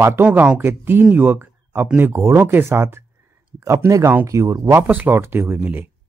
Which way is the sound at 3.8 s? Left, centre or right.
Right.